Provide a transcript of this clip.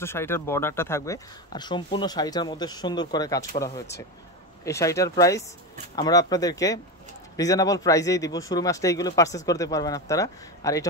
শাড়িটার বর্ডারটা থাকবে আর সম্পূর্ণ শাড়িটার মধ্যে সুন্দর করে কাজ করা হয়েছে। এই শাড়িটার প্রাইস আমরা আপনাদেরকে রিজনেবল প্রাইসেই দিব। শোরুমে আসলে এইগুলো পারচেস করতে পারবেন আপনারা। আর এটা